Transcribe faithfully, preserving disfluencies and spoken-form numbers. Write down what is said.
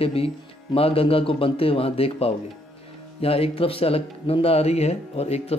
भी माँ गंगा को बनते वहाँ देख पाओगे। यहाँ एक तरफ से अलकनंदा आ रही है और एक तरफ।